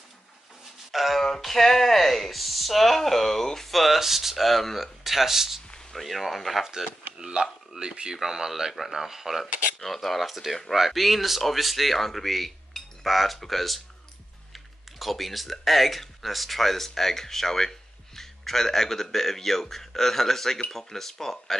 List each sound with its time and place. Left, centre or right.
0.9 s a sound: centre
1.4 s speech: centre
5.0 s speech: centre
5.9 s speech: centre
7.2 s speech: right
8.1 s speech: centre
9.8 s speech: centre
15.0 s speech: centre